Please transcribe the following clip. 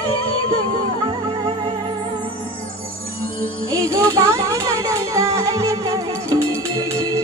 एगो बाण।